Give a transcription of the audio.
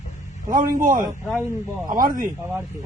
Flowering બહુ આવે. Flowering બહુ. આ વારથી. આ વારથી.